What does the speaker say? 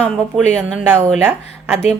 ആകുമ്പോൾ പുളിയൊന്നും ഉണ്ടാവില്ല, അധികം.